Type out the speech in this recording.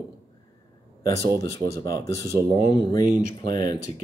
That's all this was about. This was a long-range plan to